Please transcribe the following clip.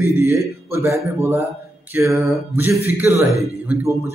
दिए और बाद में बोला कि मुझे फ़िक्र रहेगी, उनकी वो मुझे।